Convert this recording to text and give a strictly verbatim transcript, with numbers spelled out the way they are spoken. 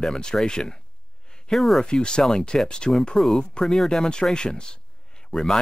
Demonstration. Here are a few selling tips to improve Premier demonstrations. Remind